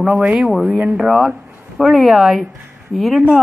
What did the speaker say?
உணவை ஒழியென்றால் ஒழியாய். இரு.